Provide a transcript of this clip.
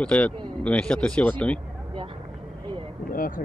Me dejaste ciego hasta a mí.